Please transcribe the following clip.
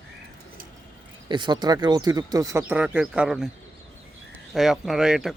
এই ছত্রাকের অতিরিক্ত ছত্রাকের কারণে। তাই আপনারা এটা।